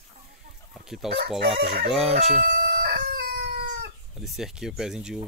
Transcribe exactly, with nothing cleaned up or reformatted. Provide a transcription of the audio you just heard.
Aqui tá os polacos gigantes. Ali cerquei o pezinho de uva.